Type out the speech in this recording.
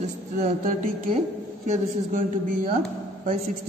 This 30K. Here this is going to be your 560.